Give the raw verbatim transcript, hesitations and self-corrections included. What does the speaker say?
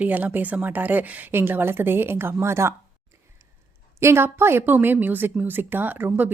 எல்லாம் பேச மாட்டாரு. எங்களை வளர்த்ததே எங்கள் அம்மா தான். எங்கள் அப்பா எப்பவுமே மியூசிக் மியூசிக் தான் ரொம்ப.